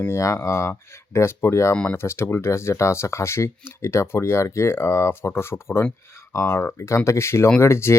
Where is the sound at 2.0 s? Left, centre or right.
Left.